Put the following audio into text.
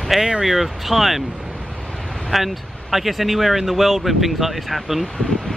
Area of time. And I guess anywhere in the world when things like this happen,